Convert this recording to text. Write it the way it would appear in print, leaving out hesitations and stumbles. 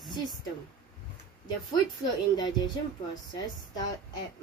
System. The food flow in digestion process starts at